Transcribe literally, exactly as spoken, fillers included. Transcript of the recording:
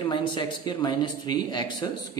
Minus x square minus three x square.